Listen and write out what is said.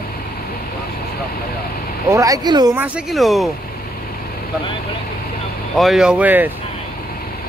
Langsung Surabaya. Ora iki lho, Mas iki lho. Oh iya wis.